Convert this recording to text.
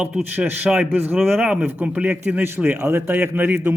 Тут ще шайби з гроверами в комплекті не йшли, але та як на рідному.